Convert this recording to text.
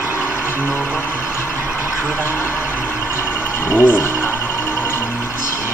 おお。